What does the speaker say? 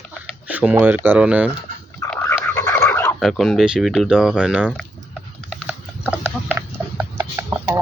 সময়ের কারণে এখন বেশি ভিডিও দেওয়া হয় না।